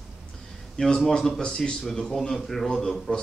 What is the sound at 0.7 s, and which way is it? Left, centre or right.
A man's voice, centre.